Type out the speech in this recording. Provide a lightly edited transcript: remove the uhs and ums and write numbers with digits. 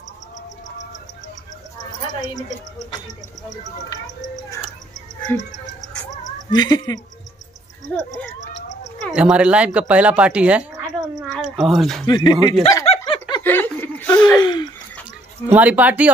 ये हमारे लाइफ का पहला पार्टी है और बहुत ही अच्छा। हमारी पार्टी।